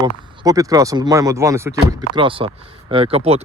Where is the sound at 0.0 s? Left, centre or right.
Centre.